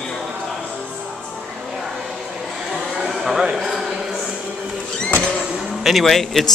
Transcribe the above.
All right. Anyway, it's